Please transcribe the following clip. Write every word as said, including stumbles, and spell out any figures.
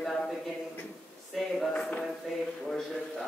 Without beginning, save us who in faith worship.